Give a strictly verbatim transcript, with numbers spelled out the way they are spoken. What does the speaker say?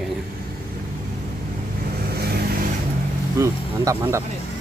Kayaknya. Hmm, mantap, mantap.